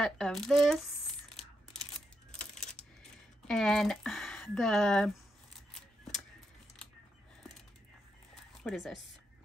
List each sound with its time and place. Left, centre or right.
0.0 s speech: centre
1.3 s a sound: centre
5.8 s scissors: centre
8.6 s speech: centre